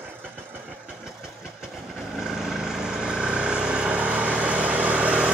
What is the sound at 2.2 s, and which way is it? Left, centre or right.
Vehicle, centre.